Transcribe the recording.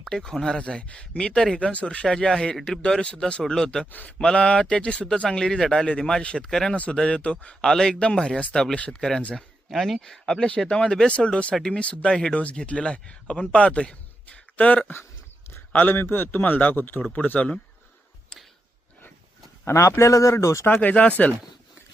Uptake होणारच आहे. मी तर हे कन्सोर्शिया जे आहे ड्रिपद्वारे सुद्धा सोडलं होतं, मला त्याचे सुद्धा चांगले रिझल्ट आले होते. माझ्या शेतकऱ्यांना सुद्धा देतो, आलं एकदम भारी असतं आपल्या शेतकऱ्यांचं. आणि आपल्या शेतामध्ये बेसल डोससाठी मी सुद्धा हे डोस घेतलेला आहे, आपण पाहतोय. तर आलो मी तुम्हाला दाखवतो थोडं पुढे चालून. आणि आपल्याला जर डोस टाकायचा असेल.